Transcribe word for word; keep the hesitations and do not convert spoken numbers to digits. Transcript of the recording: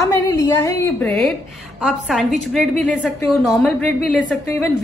मैंने लिया है ये ब्रेड, आप सैंडविच ब्रेड भी ले सकते हो, नॉर्मल ब्रेड भी ले सकते हो, इवन।